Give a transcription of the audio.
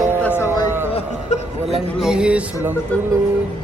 Walang bihis, walang tulog.